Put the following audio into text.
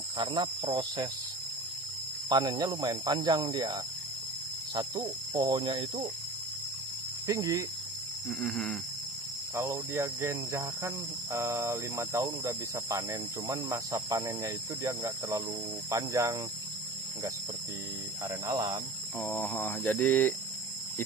Karena proses panennya lumayan panjang dia. Satu pohonnya itu tinggi. Kalau dia genjah kan 5 tahun udah bisa panen, cuman masa panennya itu dia nggak terlalu panjang, nggak seperti aren alam. Oh, jadi.